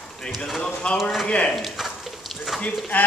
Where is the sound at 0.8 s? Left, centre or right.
Left.